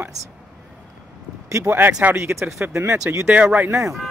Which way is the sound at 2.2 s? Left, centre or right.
Right.